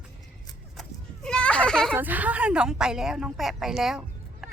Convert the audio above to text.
พาเที่ยวสวนสัตว์น้องไปแล้ว น้องแพะไปแล้ว